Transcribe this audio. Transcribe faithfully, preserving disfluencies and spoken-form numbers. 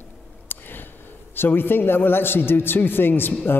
So we think that will actually do two things. Uh,